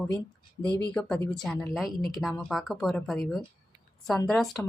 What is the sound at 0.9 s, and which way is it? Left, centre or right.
A woman's voice, centre.